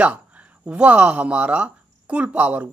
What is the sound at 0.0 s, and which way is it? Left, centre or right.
Speech, centre.